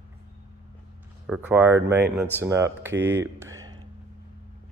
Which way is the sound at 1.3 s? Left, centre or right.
Centre.